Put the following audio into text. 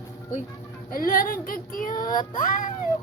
Uy, ala, ang ka-cute! Ay!